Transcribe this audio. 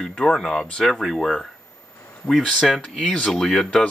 Doorknobs everywhere. We've sent easily a dozen.